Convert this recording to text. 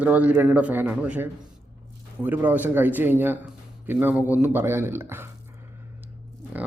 ഹൈദരാബാദ് ബിരിയാണിയുടെ ഫാനാണ്. പക്ഷേ ഒരു പ്രാവശ്യം കഴിച്ചു കഴിഞ്ഞാൽ പിന്നെ നമുക്കൊന്നും പറയാനില്ല.